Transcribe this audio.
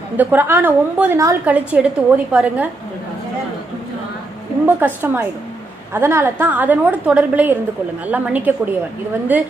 இந்த குர்ஆனை 9 நாள் கழிச்சு எடுத்து ஓதி பாருங்க, ரொம்ப கஷ்டமாயிடும். அதனால தான் அதனோடு தொடர்பிலே இருந்து கொள்ளுங்க. அல்லாஹ் மன்னிக்கக்கூடியவன். இது வந்து